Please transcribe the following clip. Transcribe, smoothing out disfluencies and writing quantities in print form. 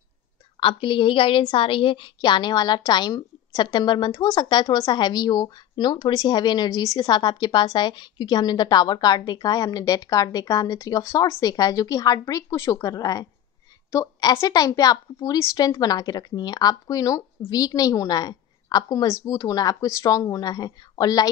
आपके लिए यही गाइडेंस आ रही है कि आने वाला टाइम सितंबर मंथ हो सकता है थोड़ा सा हैवी हो, थोड़ी सी हैवी एनर्जीज के साथ आपके पास आए, क्योंकि हमने the tower card देखा है, हमने डेथ कार्ड देखा है, हमने three of swords देखा है, जो कि हार्ट ब्रेक को शो कर रहा है। तो ऐसे टाइम पे आपको पूरी स्ट्रेंथ बना के रखनी है, आपको वीक नहीं होना है, आपको मजबूत होना है, आपको स्ट्रांग होना है और लाइफ।